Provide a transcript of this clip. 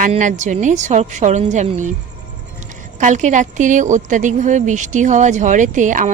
রান্নার জন্যে সব সরঞ্জাম নিয়ে। কালকে রাত্রিরে অত্যাধিকভাবে বৃষ্টি হওয়া ঝড়েতে।